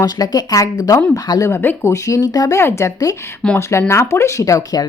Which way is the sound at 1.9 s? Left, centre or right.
Left.